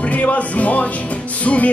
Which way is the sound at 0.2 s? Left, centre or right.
Left.